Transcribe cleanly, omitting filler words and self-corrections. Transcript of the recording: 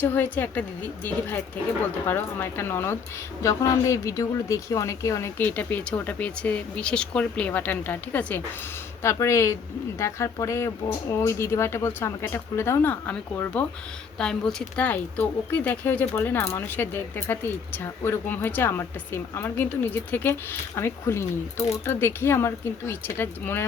হয়েছে একটা দিদি ভাইয়ের থেকে বলতে পারো, আমার একটা ননদ। যখন আমরা এই ভিডিওগুলো দেখি, অনেকে অনেকে এটা পেয়েছে ওটা পেয়েছে, বিশেষ করে প্লে বাটনটা, ঠিক আছে। তারপরে দেখার পরে ওই দিদিভাইটা বলছে আমাকে একটা খুলে দাও না, আমি করব। তো আমি বলছি তাই তো, ওকে দেখে ওই যে বলে না মানুষের দেখাতে ইচ্ছা, ওইরকম হয়েছে আমারটা সেম। আমার কিন্তু নিজের থেকে আমি খুলিনি, তো ওটা দেখেই আমার কিন্তু ইচ্ছাটা মনের।